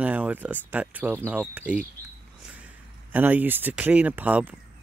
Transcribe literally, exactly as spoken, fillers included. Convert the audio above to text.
An hour, that's about twelve and a half p. And I used to clean a pub.